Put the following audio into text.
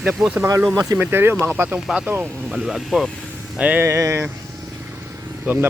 Na po sa mga lumang sementeryo, mga patong-patong, maluwag po. Eh, huwag na.